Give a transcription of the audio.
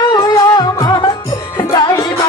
আমার।